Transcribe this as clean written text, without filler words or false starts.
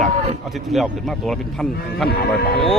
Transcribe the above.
จากอาทิตย์ที่แล้วขึ้นมาตัวละเป็นพันถึง 1,500 บาท โอ้